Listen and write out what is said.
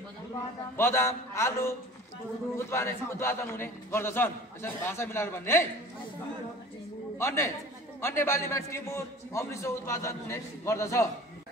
बदाम, आलु उत्पादन हुने गर्दछन्। यसरी भाषा मिलाएर भन्ने है। अन्य बालीमा टिमुर, अम्लिसो उत्पादन हुने गर्दछ।